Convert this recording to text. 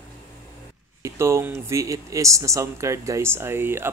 Itong V8S na sound card guys ay